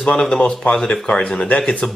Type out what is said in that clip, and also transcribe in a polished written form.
One of the most positive cards in the deck. It's a